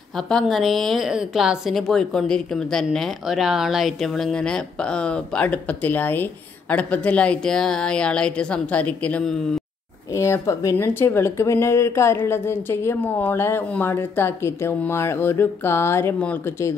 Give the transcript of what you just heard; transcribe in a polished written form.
അപ്പം അങ്ങനെ ക്ലാസ്സിന് പോയിക്കൊണ്ടിരിക്കുമ്പോൾ തന്നെ ഒരാളായിട്ട് നമ്മളിങ്ങനെ അടുപ്പത്തിലായിട്ട് അയാളായിട്ട് സംസാരിക്കലും. പിന്നെ വെച്ചാൽ ഇവൾക്ക് പിന്നെ ഒരു കാര്യമുള്ളത് വെച്ചാൽ ഈ മോളെ ഉമ്മാടെ അടുത്താക്കിയിട്ട് ഉമ്മ ഒരു കാര്യം മോൾക്ക് ചെയ്തു.